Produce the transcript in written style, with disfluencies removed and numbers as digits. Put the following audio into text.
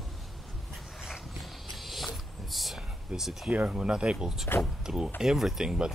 Let's visit here. We're not able to go through everything, but